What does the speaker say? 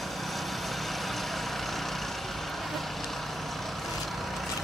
(no speech)